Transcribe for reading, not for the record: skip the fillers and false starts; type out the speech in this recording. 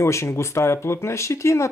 Очень густая плотная щетина.